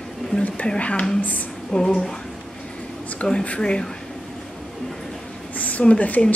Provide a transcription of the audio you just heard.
Another pair of hands. Oh, it's going through some of the thin